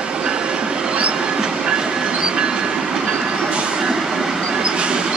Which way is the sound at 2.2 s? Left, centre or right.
Right.